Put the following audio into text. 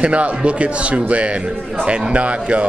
Cannot look at Sulynn and not go,